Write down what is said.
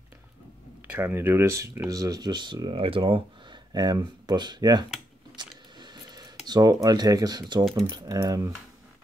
Can you do this? Is it just, I don't know. But yeah. So I'll take it. It's opened.